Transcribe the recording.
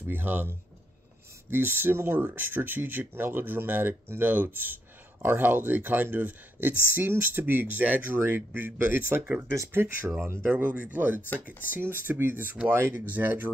To be hung. These similar strategic melodramatic notes are how they kind of, it seems to be exaggerated, but it's like this picture on There Will Be Blood. It's like it seems to be this wide exaggerated.